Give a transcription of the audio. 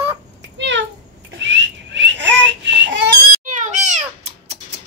Meow.